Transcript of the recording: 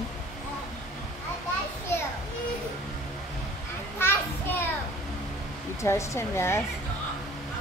I touched you. I touched him. You touched him, yes?